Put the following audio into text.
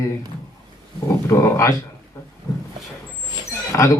ಒಬ್ಬರು ಆಶಾ ಅಂತ ಅದು.